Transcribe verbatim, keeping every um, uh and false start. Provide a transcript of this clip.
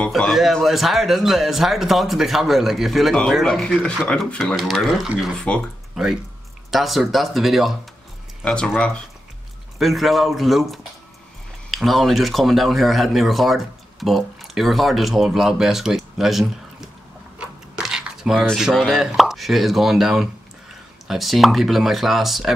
Yeah, but it's hard, isn't it? It's hard to talk to the camera, like you feel like a weirdo. No, like, I don't feel like a weirdo. I don't give a fuck. Right, that's the, that's the video. That's a wrap. Big shout out to Luke. Not only just coming down here and helping me record, but he recorded this whole vlog basically. Legend. Tomorrow is show day. Shit is going down. I've seen people in my class.